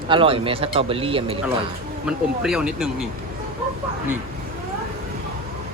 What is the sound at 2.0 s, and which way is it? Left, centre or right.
Speech, centre.